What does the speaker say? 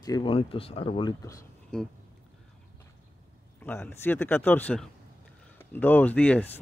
Qué bonitos arbolitos. Vale, 714 210.